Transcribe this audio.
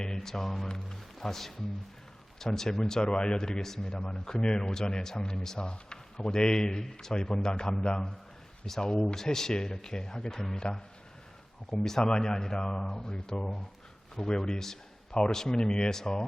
일정은 다 지금 전체 문자로 알려드리겠습니다만 금요일 오전에 장례미사 하고 내일 저희 본당 담당 미사 오후 3시에 이렇게 하게 됩니다. 꼭 미사만이 아니라 우리 또 교구의 우리 바오로 신부님 위해서.